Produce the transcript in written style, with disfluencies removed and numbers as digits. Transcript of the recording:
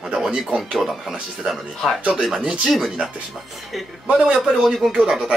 で、鬼コン教団の話してたのに、はい、ちょっと今2チームになってしまった。まあでもやっぱり鬼コン教団と